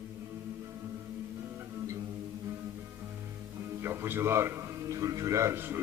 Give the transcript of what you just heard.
Yapıcılar türküler.